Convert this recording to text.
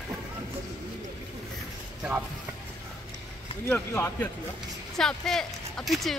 제가 앞에. 여기가 이거 앞이야, 뒤야? 제 앞에 지금.